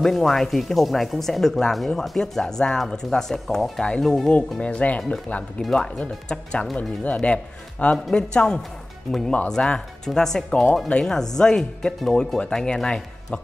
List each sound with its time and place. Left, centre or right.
0.0 s speech: centre
4.3 s speech: centre
5.6 s speech: centre